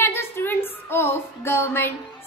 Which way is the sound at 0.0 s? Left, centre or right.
Left.